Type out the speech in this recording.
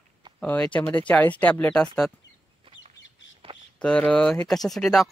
याच्यामध्ये 40 टॅबलेट असतात. तर हे कशासाठी दाखव.